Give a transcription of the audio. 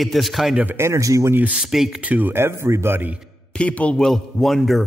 This kind of energy when you speak to everybody. People will wonder.